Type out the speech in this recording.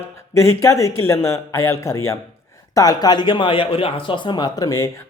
ഗ്രഹിക്കാതിരിക്കില്ലെന്ന് അയാൾക്കറിയാം. താൽക്കാലികമായ ഒരു ആശ്വാസം മാത്രമേ.